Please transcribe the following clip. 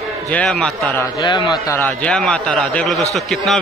जय माता रा, जय माता रा, जय माता रा। देख लो दोस्तों कितना।